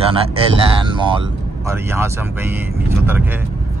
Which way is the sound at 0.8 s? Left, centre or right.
Centre.